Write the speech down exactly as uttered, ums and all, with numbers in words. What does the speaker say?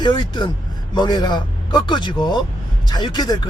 되어 있던 멍에가 꺾어지고 자유케 될.